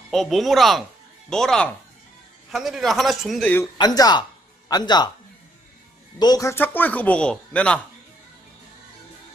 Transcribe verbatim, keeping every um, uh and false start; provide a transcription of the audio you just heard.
어, 모모랑 너랑 하늘이랑 하나씩 줬는데 이거- 앉아 앉아. 너 자꾸 왜 그거 먹어? 내놔.